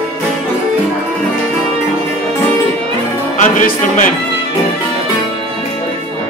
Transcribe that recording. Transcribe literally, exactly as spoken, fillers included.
Andrei Strumeni.